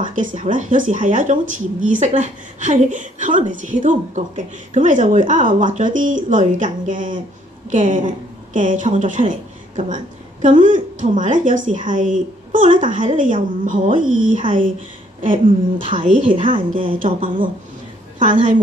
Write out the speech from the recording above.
嘅時候咧，有時係有一種潛意識咧，係可能你自己都唔覺嘅，咁你就會啊畫咗啲類近嘅創作出嚟咁樣。咁同埋咧，有時係不過咧，但係咧，你又唔可以係唔睇其他人嘅作品喎。凡係。